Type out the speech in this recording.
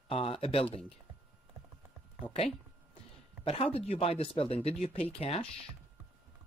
a building. Okay? But how did you buy this building? Did you pay cash?